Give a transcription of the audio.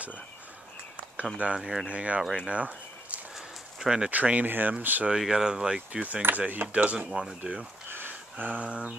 To come down here and hang out right now. Trying to train him, so you gotta like do things that he doesn't want to do.